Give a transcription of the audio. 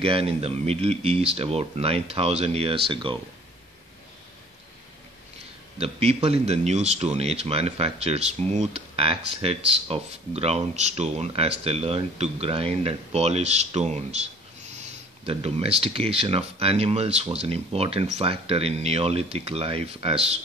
Began in the Middle East about 9,000 years ago. The people in the New Stone Age manufactured smooth axe heads of ground stone as they learned to grind and polish stones. The domestication of animals was an important factor in Neolithic life as